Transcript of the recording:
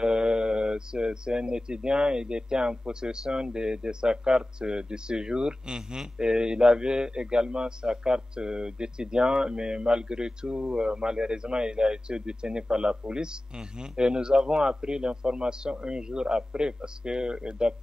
C'est un étudiant, il était en possession de sa carte de séjour et il avait également sa carte d'étudiant, mais malgré tout, malheureusement, il a été détenu par la police. Et nous avons appris l'information un jour après parce que d'après